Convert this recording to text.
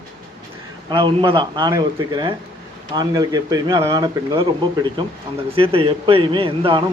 ஆனால் உண்மைதான், நானே ஒத்துக்கிறேன். ஆண்களுக்கு எப்பயுமே அழகான பெண்களை ரொம்ப பிடிக்கும். அந்த விஷயத்தை எப்பயுமே எந்த ஆணும்.